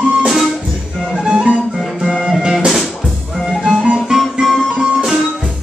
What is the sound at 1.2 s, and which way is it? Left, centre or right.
Music, right.